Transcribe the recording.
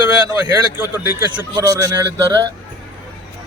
ಅನ್ನುವ ಹೇಳಿಕೆ ಇವತ್ತು ಡಿ.ಕೆ. ಶಿವಕುಮಾರ್ ಅವರು ಏನು ಹೇಳಿದ್ದಾರೆ.